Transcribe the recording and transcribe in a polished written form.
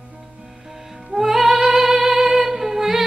When